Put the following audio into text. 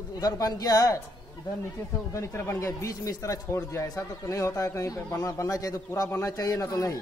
उधर बन गया है, उधर नीचे से उधर नीचे बन गया, बीच में इस तरह छोड़ दिया। ऐसा तो नहीं होता है कहीं पे। बनना चाहिए तो पूरा बनना चाहिए ना तो नहीं।